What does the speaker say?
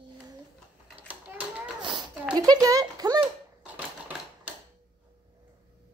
You can do it. Come on.